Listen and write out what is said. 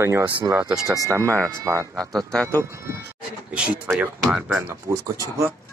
806-ost ezt nem már, azt már láthattátok. És itt vagyok már benne a pótkocsiba.